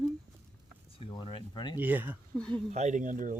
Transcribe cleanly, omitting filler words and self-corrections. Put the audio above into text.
See the one right in front of you? Yeah, hiding under a